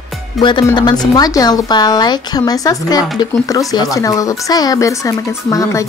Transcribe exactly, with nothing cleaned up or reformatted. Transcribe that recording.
Buat teman-teman semua, jangan lupa like, comment, subscribe, dukung terus ya channel YouTube saya biar saya makin semangat lagi.